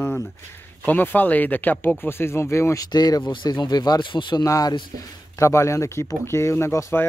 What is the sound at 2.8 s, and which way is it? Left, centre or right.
Speech, left.